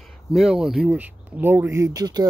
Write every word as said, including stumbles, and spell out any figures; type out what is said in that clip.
Mill, and he was loading, he had just had